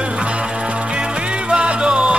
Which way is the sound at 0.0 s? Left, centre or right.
Right.